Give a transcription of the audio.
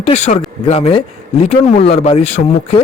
ঘণ্টেশ্বর গ্রামে লিটন মোল্লার বাড়ির সম্মুখে।